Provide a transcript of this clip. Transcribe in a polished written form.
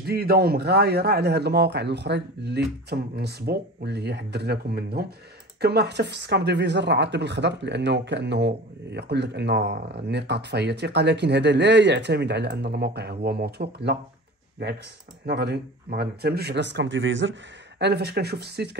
جديدة ومغايره على هاد المواقع الآخرين اللي تم نصبوا واللي هي حذرناكم منهم. كما حتى في ScamAdviser راه عاطي بالخضر، لأنه كأنه يقول لك ان النقاط فهي ثقة، لكن هذا لا يعتمد على ان الموقع هو موثوق، لا بالعكس، حنا غادي ما غنعتمدوش على ScamAdviser. أنا فاش كنشوف ال site.